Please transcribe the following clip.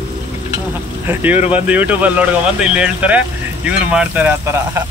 ಇವರು ಬಂದು ಯೂಟ್ಯೂಬಲ್ಲಿ ನೋಡ್ಕೊಂಬಂದು ಇಲ್ಲಿ ಹೇಳ್ತಾರೆ, ಇವ್ರು ಮಾಡ್ತಾರೆ ಆ ಥರ.